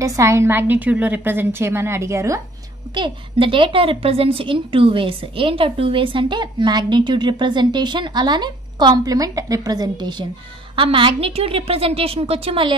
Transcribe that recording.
Sign మ్యాగ్నిట్యూడ్లో represent చేయమని అడిగారు. Okay, the data represents in two ways. ఏంటి ఆ టూ వేస్ అంటే మ్యాగ్నిట్యూడ్ రిప్రజెంటేషన్ అలానే కాంప్లిమెంట్ రిప్రజెంటేషన్. ఆ మ్యాగ్నిట్యూడ్ రిప్రజెంటేషన్కి వచ్చి మళ్ళీ